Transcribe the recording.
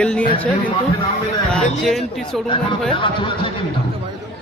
নিয়েছে কিন্তু জেএনটি শোরুমের হয়ে।